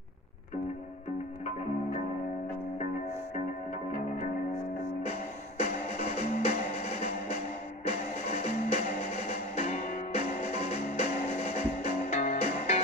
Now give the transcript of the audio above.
(no speech)